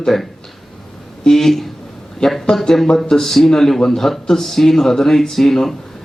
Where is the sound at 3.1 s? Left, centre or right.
Centre.